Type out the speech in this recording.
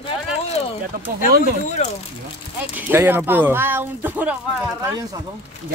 No pudo. Ya topó fondo. Está muy duro. Ya no pudo. Un duro para agarrar. Está bien sazón.